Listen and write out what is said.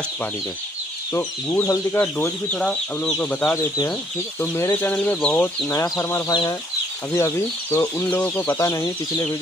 पानी में। तो गुड़ हल्दी का डोज भी थोड़ा आप लोगों को बता देते हैं, ठीक है। तो मेरे चैनल में बहुत नया फार्मर भाई है अभी अभी, तो उन लोगों को पता नहीं, पिछले।